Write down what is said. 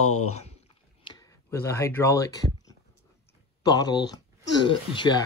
With a hydraulic bottle jack.